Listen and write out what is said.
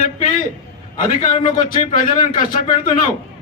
చెప్పి అధికారంలోకి వచ్చి ప్రజలను కష్టపెడుతున్నావు.